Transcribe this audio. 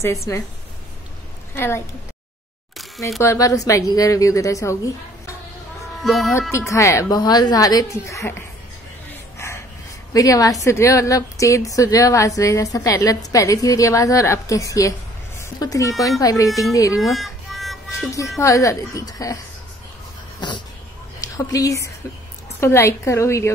इसमें। I like it. मैं एक और बार उस मैगी का रिव्यू देना चाहूँगी। बहुत तीखा है, बहुत ज़्यादा तीखा है। मेरी आवाज़ सुन रहे हो, मतलब चेंज सुन रहे हो आवाज़ में, जैसा पहले पहले थी मेरी आवाज़ और अब कैसी है। इसको 3.5 रेटिंग दे रही हूँ क्योंकि बहुत ज़्यादा तीखा है। और प्लीज़ इसको लाइक करो वीडियो।